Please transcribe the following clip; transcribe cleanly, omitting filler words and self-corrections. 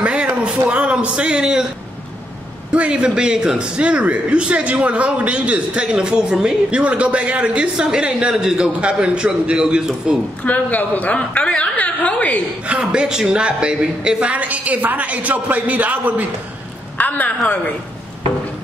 Mad over food. All I'm saying is, you ain't even being considerate. You said you weren't hungry, then you just taking the food from me. You want to go back out and get something? It ain't nothing to just go hop in the truck and just go get some food. Come on, go, cause I'm not hungry. I bet you not, baby. If I ate your plate neither, I wouldn't be. I'm not hungry.